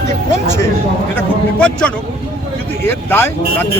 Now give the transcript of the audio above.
কমছে, এটা খুব বিপজ্জনক, কিন্তু এর দায় রাজ্য।